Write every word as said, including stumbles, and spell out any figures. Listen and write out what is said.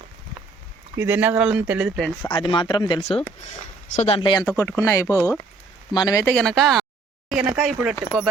ఇది ఎన్ని ఎకరాలు తెలియదు ఫ్రెండ్స్, అది మాత్రం తెలుసు. సో దాంట్లో ఎంత కొట్టుకున్నా అయిపోవు. మనమైతే గనక గనక ఇప్పుడు కొబ్బరి.